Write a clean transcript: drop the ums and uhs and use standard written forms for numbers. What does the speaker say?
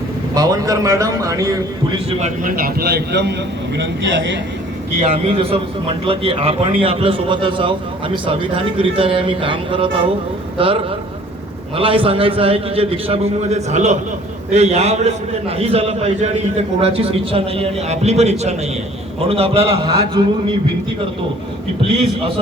Bawankar madam आणि police department, आपला एकदम विनंती आहे की आम्ही जसं म्हटलं की आपणही आपल्यासोबतच आहोत, आम्ही संविधानिकरित्या आम्ही काम करत आहोत. तर मला हे सांगायचं आहे की जे दीक्षाभूमीमध्ये झालं ते यावेळेस इथे नाही झालं पाहिजे आणि इथे कोणाचीच इच्छा नाही आणि आपली पण इच्छा नाही आहे. म्हणून आपल्याला हात जोडून मी विनंती करतो की प्लीज असं.